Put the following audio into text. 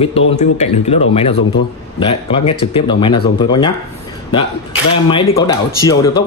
Tôn phía bên cạnh cái đầu máy là dùng thôi. Đấy, các bác nhét trực tiếp đầu máy là dùng thôi các bác nhá. Đấy, và máy thì có đảo chiều điều tốc.